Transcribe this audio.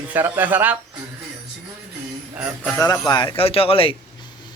Sarap na sarap. Ah, pasarap ah. Ikaw, chocolate.